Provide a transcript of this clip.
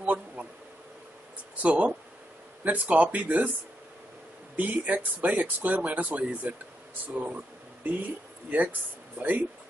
1 1. So let's copy this dx by x square minus yz. So dx by